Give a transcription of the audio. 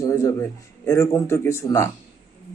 হয়ে যাবে, এরকম তো কিছু না।